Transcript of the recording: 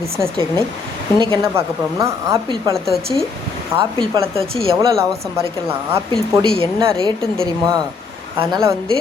Business technique. இன்றைக்கி என்ன பார்க்க போகிறோம்னா, ஆப்பிள் பழத்தை வச்சு எவ்வளோ லாபம் சம்பாதிக்கலாம், ஆப்பிள் பொடி என்ன ரேட்டுன்னு தெரியுமா? அதனால் வந்து.